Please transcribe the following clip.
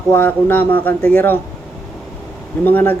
Kuha ko na, mga kantingero. Yung mga nag